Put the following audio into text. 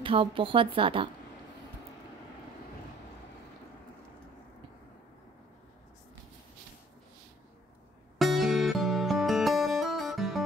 था बहुत ज़्यादा।